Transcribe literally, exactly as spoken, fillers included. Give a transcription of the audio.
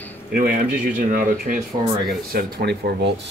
Anyway, I'm just using an auto transformer. I got it set at twenty-four volts.